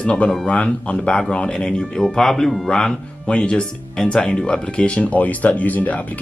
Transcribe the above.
It's not going to run on the background, and then it will probably run when you just enter into the application or you start using the application.